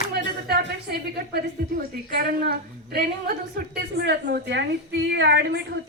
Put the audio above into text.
मध्ये तर त्यापेक्षाही बिकट परिस्थिती होती, कारण ट्रेनिंग मधून सुट्टीच मिळत नव्हती आणि ती ॲडमिट होती.